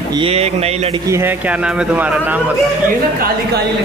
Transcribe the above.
ये एक नई लड़की है, क्या नाम है तुम्हारा? नाम बता। ये ना काली काली।